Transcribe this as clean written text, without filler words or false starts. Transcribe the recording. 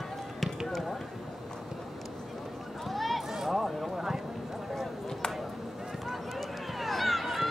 They don't want to. No, they don't want to help.